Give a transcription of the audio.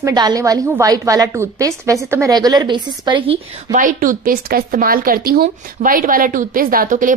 मैं डालने वाली हूँ व्हाइट वाला टूथपेस्ट। वैसे तो मैं रेगुलर बेसिस पर ही व्हाइट टूथपेस्ट का इस्तेमाल करती हूँ। व्हाइट वाला टूथपेस्ट दांतों के लिए।